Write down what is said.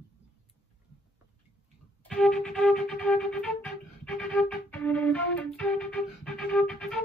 (no speech)